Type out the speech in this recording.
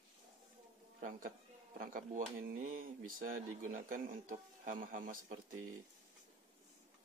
Perangkap buah ini bisa digunakan untuk hama-hama seperti.